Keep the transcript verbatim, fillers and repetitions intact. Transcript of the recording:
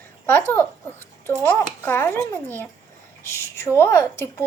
Багато хто каже мені, що, типу,